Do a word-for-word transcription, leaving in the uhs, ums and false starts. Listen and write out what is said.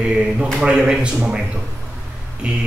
Eh, no, no me la llevé en su momento. Y